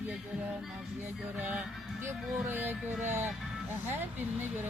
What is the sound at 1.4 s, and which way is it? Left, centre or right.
Speech, right.